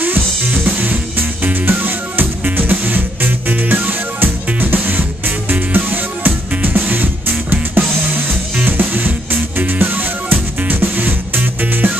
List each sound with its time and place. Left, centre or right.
0.0 s music: right